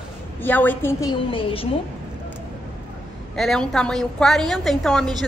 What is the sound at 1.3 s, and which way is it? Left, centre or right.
Speech, left.